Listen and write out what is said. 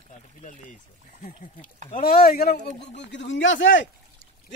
আরে এখানে কিন্তু গুঙ্গা আছে।